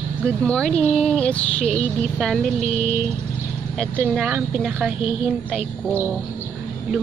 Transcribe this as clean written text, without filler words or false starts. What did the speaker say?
Good morning, it's GAD family. Ito na ang pinakahihintay ko.